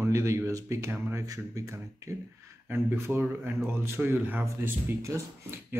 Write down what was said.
Only the USB camera should be connected. And also you'll have the speakers.